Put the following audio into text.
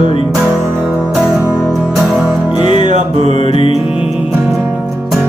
Yeah, buddy.